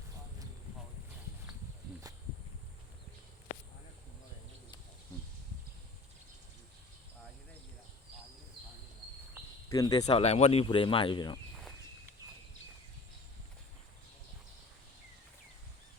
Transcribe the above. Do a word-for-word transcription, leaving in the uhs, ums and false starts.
ตื่นแต่เช้าหลายวันนี้ผู้ใดมาอยู่พี่น้อง